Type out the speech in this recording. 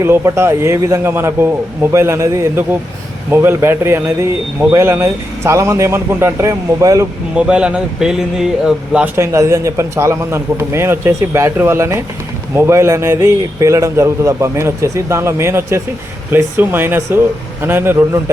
లోపల ఏ విధంగా మనకు మొబైల్ అనేది, ఎందుకు మొబైల్ బ్యాటరీ అనేది, మొబైల్ అనేది చాలామంది ఏమనుకుంటారంటే మొబైల్ అనేది పేలింది, బ్లాస్ట్ అయింది అది అని చెప్పని చాలామంది అనుకుంటారు. మెయిన్ వచ్చేసి బ్యాటరీ వల్లనే మొబైల్ అనేది పేలడం జరుగుతుంది అబ్బా. మెయిన్ వచ్చేసి దానిలో మెయిన్ వచ్చేసి ప్లస్ మైనస్ అనేది రెండు ఉంటాయి.